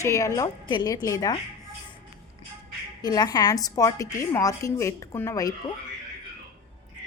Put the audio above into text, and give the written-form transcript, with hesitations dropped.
చేయాలో తెలియట్లేదా? ఇలా hand స్పాట్కి marking పెట్టుకున్న వైపు.